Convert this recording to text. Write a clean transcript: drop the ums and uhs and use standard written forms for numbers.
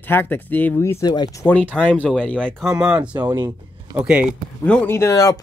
Tactics. They released it like 20 times already. Like, come on, Sony. Okay, we don't need another.